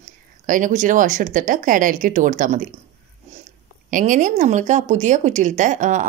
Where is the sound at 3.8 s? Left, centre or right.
Right.